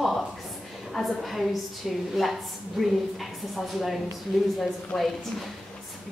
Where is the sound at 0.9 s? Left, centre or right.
Centre.